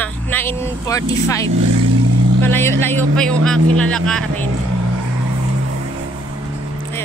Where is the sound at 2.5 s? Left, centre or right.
Centre.